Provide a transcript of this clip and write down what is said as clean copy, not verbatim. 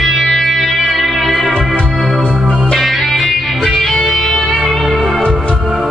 (no speech)